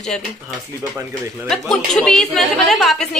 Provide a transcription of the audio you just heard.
मुझे अभी। हाँ स्लीपर पहन के देख लेना। मैं कुछ भी इसमें से पता है वापस नहीं।